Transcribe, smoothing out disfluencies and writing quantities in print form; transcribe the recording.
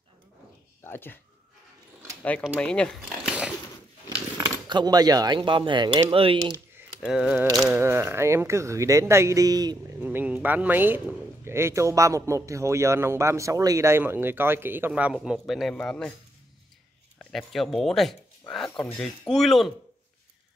Đã chưa? Đây con máy nha. Không bao giờ anh bom hàng em ơi. Anh em cứ gửi đến đây đi, mình bán máy Echo 311 thì hồi giờ nòng 36 ly đây, mọi người coi kỹ con 311 bên em bán này. Đẹp chưa bố đây, má còn gầy cui luôn.